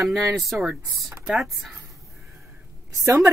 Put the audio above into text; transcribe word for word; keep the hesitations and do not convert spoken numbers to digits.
Nine of Swords. That's somebody.